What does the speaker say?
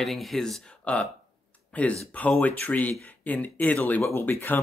His poetry in Italy, what will become